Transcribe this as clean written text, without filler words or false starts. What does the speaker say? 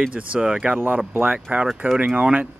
It's got a lot of black powder coating on it.